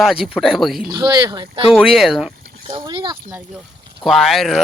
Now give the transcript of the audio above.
ताजी फुट आहे बघ ही. होय. कवळी आहे अजून. कवळीच असणार की हो. काय.